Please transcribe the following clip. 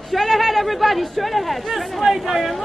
Straight ahead, everybody. Straight ahead. This way, Diane.